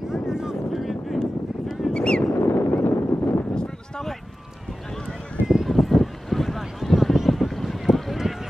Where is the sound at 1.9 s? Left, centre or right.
Centre.